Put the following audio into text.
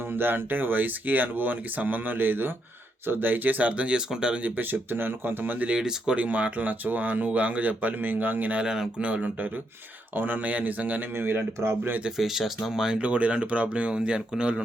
ఉందా అంటే వయసుకి అనుభవానికి సంబంధం లేదు. సో దయచేసి అర్థం చేసుకుంటారని చెప్పేసి చెప్తున్నాను. కొంతమంది లేడీస్ కూడా ఈ మాటలు నచ్చవు. నువ్వు గాంగ చెప్పాలి, మేము గాంగ వినాలి అని అనుకునే వాళ్ళు ఉంటారు. అవునన్నయ్య, నిజంగానే మేము ఇలాంటి ప్రాబ్లం అయితే ఫేస్ చేస్తున్నాం, మా ఇంట్లో కూడా ఇలాంటి ప్రాబ్లమే ఉంది అనుకునే వాళ్ళు.